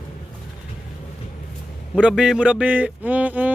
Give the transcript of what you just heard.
মুরব্বি মুরব্বি।